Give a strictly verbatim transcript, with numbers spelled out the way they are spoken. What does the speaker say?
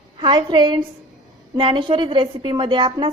Hi friends, ज्ञानेश्वरीज रेसिपीमध्ये आपणा.